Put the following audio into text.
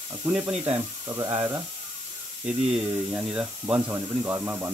कुनै पनि टाइम तपाईँ आएर यदि यहाँनिर बन्द छ भने पनि घरमा।